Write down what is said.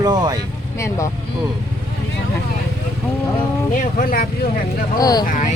100 แม่นบ่ อืม โอ้ แนวเขารับอยู่หันแล้วเขา เออ ขาย